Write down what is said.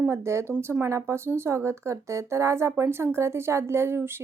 मध्ये तुमचं मनापासून स्वागत करते. तर आज आपण संक्रांतीच्या आदल्या दिवशी.